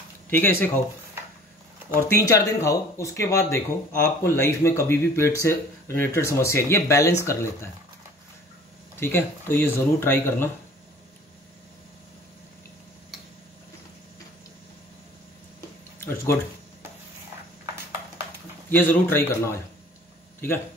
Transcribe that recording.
ठीक है। इसे खाओ और 3-4 दिन खाओ, उसके बाद देखो आपको लाइफ में कभी भी पेट से रिलेटेड समस्या, ये बैलेंस कर लेता है, ठीक है। तो ये ज़रूर ट्राई करना, it's good, ये ज़रूर ट्राई करना आज, ठीक है।